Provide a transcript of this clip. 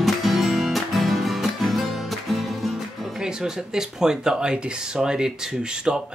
Okay, so it's at this point that I decided to stop.